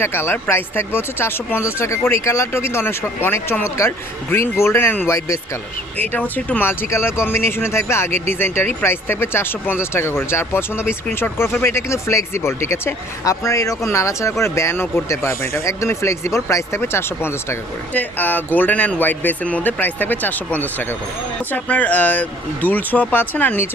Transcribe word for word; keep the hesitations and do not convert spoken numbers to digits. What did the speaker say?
Colour, price থাকবে হচ্ছে চারশো পঞ্চাশ টাকা করে। এই কালারটাও কিন্তু অনেক অনেক চমৎকার, green, golden and white base colour. এটা হচ্ছে একটু মাল্টি কালার কম্বিনেশনে থাকবে, আগের ডিজাইনটারই। প্রাইস থাকবে চারশো পঞ্চাশ টাকা করে। যার পছন্দ হবে স্ক্রিনশট করে ফেলবে। এটা কিন্তু ফ্লেক্সিবল, ঠিক আছে? আপনারা এরকম নাড়াচাড়া করে ব্যানও করতে পারবেন। এটা একদমই ফ্লেক্সিবল, প্রাইস থাকবে চারশো পঞ্চাশ টাকা করে। Golden and white বেসের মধ্যে প্রাইস থাকবে চারশো পঞ্চাশ টাকা করে। হচ্ছে আপনার দুল ছোঁয়া পাচ্ছেন আর নিচে।